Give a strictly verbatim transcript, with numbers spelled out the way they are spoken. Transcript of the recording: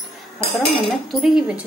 அப்புறம் நம்ம துருகி வச்சு.